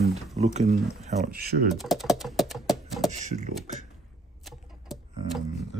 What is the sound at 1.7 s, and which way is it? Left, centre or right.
Speech, centre.